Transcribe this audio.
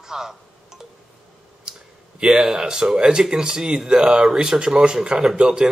Yeah, so as you can see, the ResearchInMotion kind of built in